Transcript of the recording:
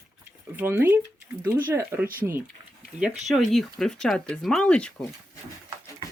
Вони дуже ручні. Якщо їх привчати з маличку,